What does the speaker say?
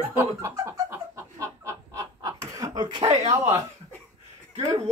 Okay, Ella. Good.